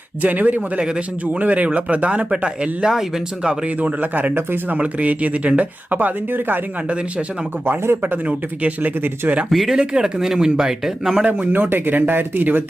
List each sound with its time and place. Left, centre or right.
0.2 s speech: right
0.8 s speech: centre
1.2 s speech: right
2.8 s speech: centre
3.8 s speech: right
6.8 s speech: right
7.6 s speech: right
8.0 s speech: right
9.0 s speech: right
9.5 s speech: centre
9.7 s speech: centre
11.3 s speech: right